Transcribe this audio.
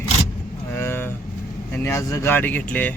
यांनी आज गाडी घेतली आहे.